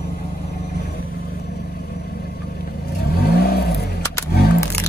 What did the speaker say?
(no speech)